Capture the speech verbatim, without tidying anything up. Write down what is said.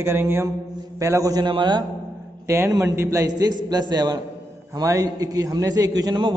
करेंगे हम। पहला क्वेश्चन हमारा ten multiply six plus seven, हमारी हमने इसे इक्वेशन नंबर।